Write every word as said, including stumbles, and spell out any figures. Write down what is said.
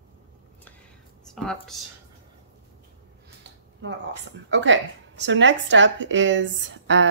It's not, not awesome. Okay, so next up is, uh,